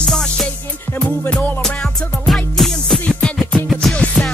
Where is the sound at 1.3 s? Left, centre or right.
Left.